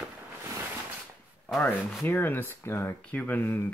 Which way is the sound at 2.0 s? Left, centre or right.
Left.